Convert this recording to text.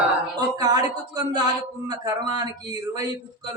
ఒక ఆడి కుక్కను దాదుకున్న కర్మానికి 20 కుక్కలు.